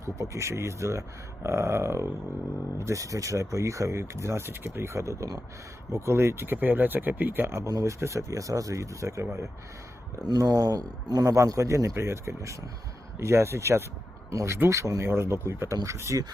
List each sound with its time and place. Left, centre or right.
0.0 s speech: right
7.6 s speech: right
10.2 s speech: right